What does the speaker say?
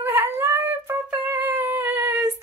Hello, Poppers!